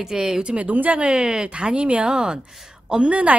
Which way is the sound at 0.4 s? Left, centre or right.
Right.